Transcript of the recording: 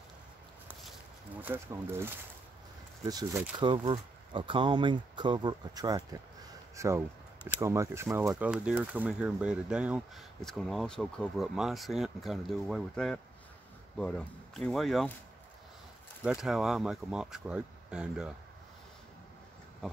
And what that's going to do, this is a calming cover attractant. So it's going to make it smell like other deer come in here and bed it down. It's going to also cover up my scent and kind of do away with that. But anyway, y'all, that's how I make a mock scrape. And I've